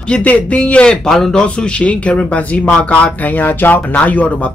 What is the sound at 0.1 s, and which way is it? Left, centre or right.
Speech, left.